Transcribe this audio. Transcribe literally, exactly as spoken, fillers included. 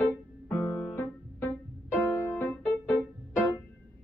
(no speech)